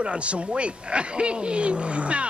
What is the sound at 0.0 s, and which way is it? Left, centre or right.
Speech, right.